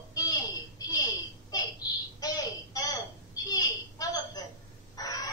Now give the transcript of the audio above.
E P H A N T, elephant.